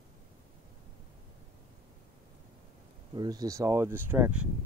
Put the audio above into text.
Or is this all a distraction?